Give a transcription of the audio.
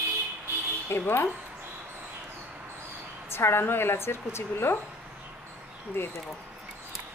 এবং ছাড়ানো এলাচের কুচিগুলো দিয়ে দেব।